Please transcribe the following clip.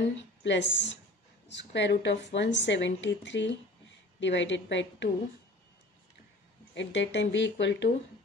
Plus square root of 173 divided by 2. At that time b equal to